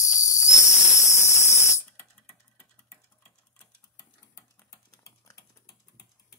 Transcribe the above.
(no speech)